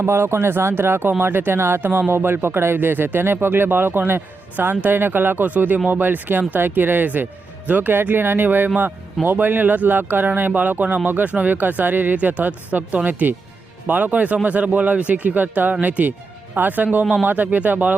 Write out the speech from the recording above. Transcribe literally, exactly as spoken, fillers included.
બાળકોને શાંત રાખવા માટે તેના હાથમાં મોબાઈલ પકડાવી દે છે. તેને પગલે બાળકોને શાંત થઈને કલાકો સુધી મોબાઈલ સ્કેમ તાકી રહે છે. જો કે આટલી નાની વયમાં મોબાઈલની લત લાગવા કારણે બાળકોના મગજનો વિકાસ સારી રીતે થઈ શકતો નથી. બાળકોને સમયસર બોલાવી શીખી કરતા નથી. આ સંજોગોમાં માતા પિતા બાળકો.